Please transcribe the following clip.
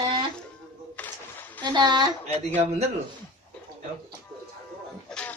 Dadah. Ayo 3 bener loh.